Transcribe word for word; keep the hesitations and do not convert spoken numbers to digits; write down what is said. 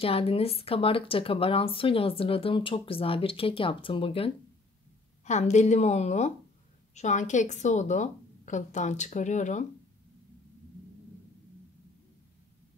Geldiniz. Kabardıkça kabaran suyla hazırladığım çok güzel bir kek yaptım bugün. Hem de limonlu. Şu an kek soğudu. Kalıptan çıkarıyorum.